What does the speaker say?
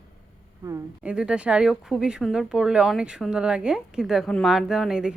এই দুটা শাড়িও খুবই সুন্দর, পরলে অনেক সুন্দর লাগে, কিন্তু এখন মার দেওয়া নেই দেখে।